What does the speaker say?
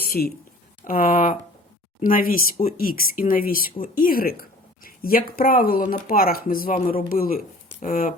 На вісь ОХ і на вісь ОY. Як правило, на парах ми з вами робили.